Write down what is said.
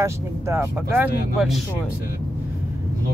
Да, багажник большой.